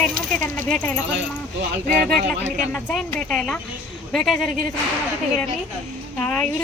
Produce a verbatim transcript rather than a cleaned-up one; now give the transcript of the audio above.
म्हणते त्यांना भेटायला, पण मग वेळ भेटला तर मी त्यांना जाईन भेटायला. भेटायला जर गेले तर मग तुम्हाला तिथे गेल्या मी व्हिडिओ.